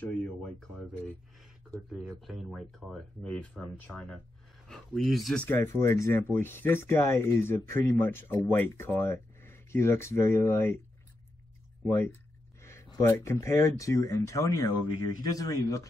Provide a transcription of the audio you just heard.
Show you a white car very quickly, a plain white car made from China. We use this guy for example. This guy is pretty much a white car. He looks very light white. But compared to Antonio over here, he doesn't really look